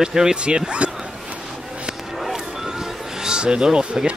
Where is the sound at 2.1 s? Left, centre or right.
Centre; by 4.1 s right.